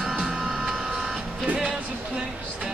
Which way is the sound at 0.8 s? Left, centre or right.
Centre.